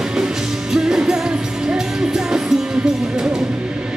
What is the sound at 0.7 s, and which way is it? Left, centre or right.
Music, centre.